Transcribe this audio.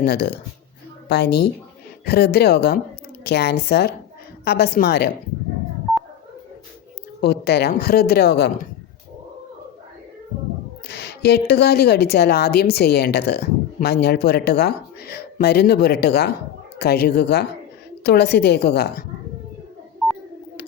പനി, ഹൃദ്രോഗം, ക്യാൻസർ, അപസ്മാരം. ഉത്തരം ഹൃദ്രോഗം. എട്ടുകാലി കടിച്ചാൽ ആദ്യം ചെയ്യേണ്ടത്? മഞ്ഞൾ പുരട്ടുക, മരുന്ന് പുരട്ടുക, കഴുകുക, തുളസി തേക്കുക.